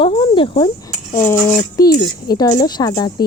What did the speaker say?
তখন দেখুন তিল, এটা হলো সাদা তিল।